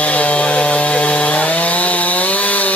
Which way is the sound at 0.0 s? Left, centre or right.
Left.